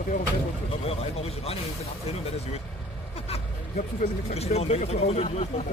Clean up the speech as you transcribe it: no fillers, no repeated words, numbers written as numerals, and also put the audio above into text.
Ja, rein, mach ich ran und dann 18 und dann ist gut. Ich habe zufällig exakt denselben Trecker zu Hause.